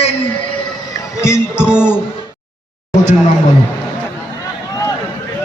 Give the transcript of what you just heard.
কিন্তু কোচের নাম বলো।